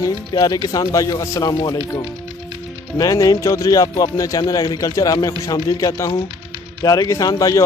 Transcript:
प्यारे किसान भाइयों, अस्सलाम वालेकुम। मैं नईम चौधरी आपको अपने channel agriculture hub में खुशामदीद कहता हूँ। प्यारे किसान भाइयों,